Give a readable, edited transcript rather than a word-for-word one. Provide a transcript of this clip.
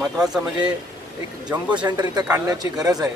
महत्त्वाचं म्हणजे एक जम्बो सेंटर इथं काढण्याची गरज आहे.